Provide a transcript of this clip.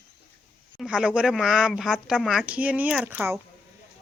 ভালো করে মা ভাতটা মাখিয়ে নিয়ে আর খাও।